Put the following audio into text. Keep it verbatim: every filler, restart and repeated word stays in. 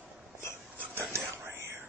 Look, look, they're down right here.